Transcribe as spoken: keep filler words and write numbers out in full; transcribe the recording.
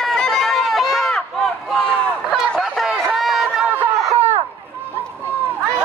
Protégez nos enfants!